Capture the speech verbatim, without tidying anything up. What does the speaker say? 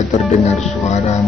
Terdengar suara.